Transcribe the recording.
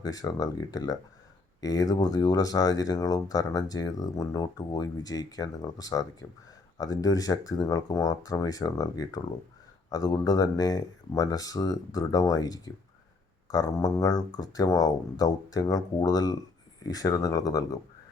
ഈശ്വരൻ നൽകിയിട്ടില്ല. ഏത് പ്രതികൂല സാഹചര്യങ്ങളും തരണം ചെയ്ത് മുന്നോട്ട് പോയി വിജയിക്കാൻ നിങ്ങൾക്ക് സാധിക്കും. അതിന്റെ ഒരു ശക്തി നിങ്ങൾക്ക് മാത്രമേ ഈശ്വരൻ നൽകിയിട്ടുള്ളൂ. അതുകൊണ്ട് തന്നെ മനസ്സ് ദൃഢമായിരിക്കും, കർമ്മങ്ങൾ കൃത്യമാവും, ദൗത്യങ്ങൾ കൂടുതൽ ഈശ്വരൻ നിങ്ങൾക്ക് നൽകും.